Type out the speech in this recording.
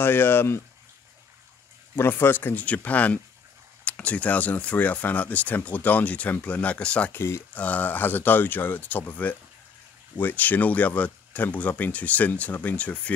When I first came to Japan, 2003, I found out this temple, Danji Temple in Nagasaki, has a dojo at the top of it, which in all the other temples I've been to since, and I've been to a few,